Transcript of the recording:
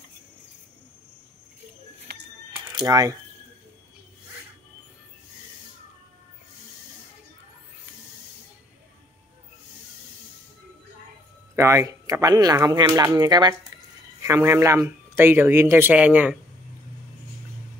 Rồi. Rồi, cặp bánh là 025 nha các bác. 025 ti rồi zin theo xe nha.